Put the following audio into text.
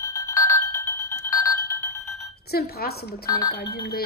It's impossible to make Arjun.